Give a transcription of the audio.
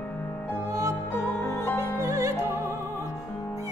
Abbo pietà.